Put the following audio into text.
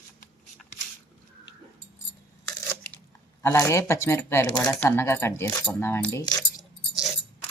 అలాగే పచ్చిమిరపకాయలు కూడా సన్నగా కట్ చేసుకుందామండి.